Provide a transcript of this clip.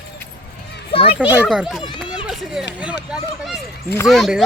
Butterfly park. చూడండి.